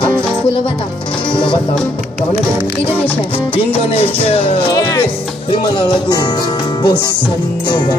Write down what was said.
Pulau Batam. Pulau Batam. Kat mana tu? Indonesia. Indonesia. Okey, terimalah lagu Bossa Nova.